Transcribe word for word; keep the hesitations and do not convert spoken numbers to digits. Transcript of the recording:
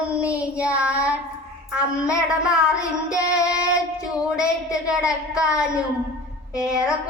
ഞാൻ. അമ്മയുടെ മാറിന്റെ ചൂടേറ്റ് കിടക്കാനും ഏറെ.